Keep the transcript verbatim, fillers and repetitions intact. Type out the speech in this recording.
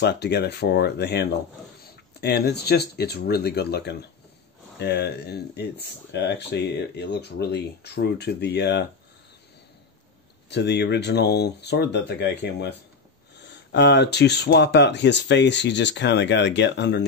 Slapped together for the handle. And it's just, it's really good looking. Uh, and it's actually, it, it looks really true to the, uh, to the original sword that the guy came with. Uh, to swap out his face, you just kinda gotta get underneath.